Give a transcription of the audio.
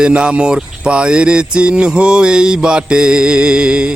না মোর পায়ের চিহ্ন এই বাটে।